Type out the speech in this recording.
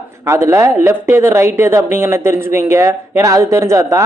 அதில் லெஃப்ட் எது ரைட் எது அப்படிங்கிறத தெரிஞ்சுக்குவீங்க. ஏன்னா அது தெரிஞ்சால் தான்.